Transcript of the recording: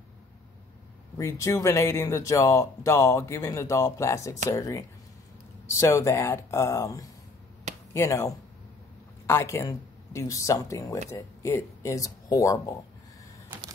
Rejuvenating the doll, giving the doll plastic surgery so that, you know, I can do something with it. It is horrible.